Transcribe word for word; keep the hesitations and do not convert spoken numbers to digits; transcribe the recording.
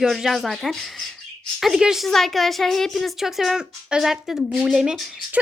Göreceğiz zaten. Hadi görüşürüz arkadaşlar. Hepinizi çok seviyorum. Özellikle de Buğulem'i. Çok.